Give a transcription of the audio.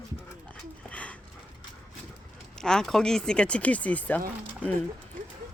아, 거기 있으니까 지킬 수 있어. 응.